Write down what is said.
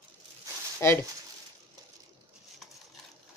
Add.